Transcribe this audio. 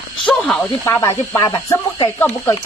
说好就800就800，什么给够不给。